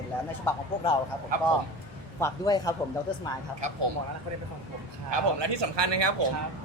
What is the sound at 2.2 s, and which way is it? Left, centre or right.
Speech, centre.